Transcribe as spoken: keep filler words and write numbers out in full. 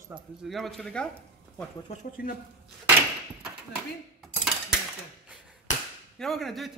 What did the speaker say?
Stuff. You know what's gonna go? Watch, watch, watch, watch in the, in the bin. In that bin. You know what I'm gonna do?